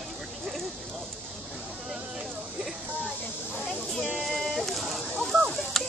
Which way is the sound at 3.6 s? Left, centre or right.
Centre.